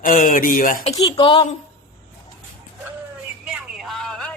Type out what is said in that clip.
เออ ดีว่ะ ไอ้ขี้โกง เอ้ย แม่งไอ้ห่าเอ้